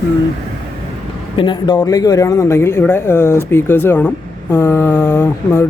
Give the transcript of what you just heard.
പിന്നെ ഡോറിലേക്ക് വരികയാണെന്നുണ്ടെങ്കിൽ ഇവിടെ സ്പീക്കേഴ്സ് കാണാം.